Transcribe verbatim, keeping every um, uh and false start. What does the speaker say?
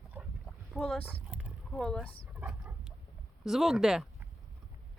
Голос. Голос. Звук де?